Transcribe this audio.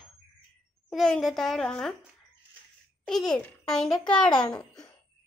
ഇത് അതിന്റെ ടയറാണ്. ഇത് അതിന്റെ കാർഡാണ്.